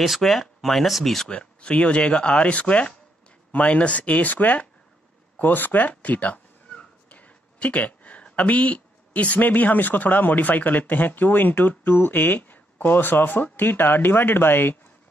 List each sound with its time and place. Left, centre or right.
0.0 s speech: centre
1.3 s speech: centre; by 14.8 s left